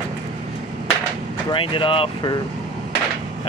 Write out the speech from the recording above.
Grind it off, or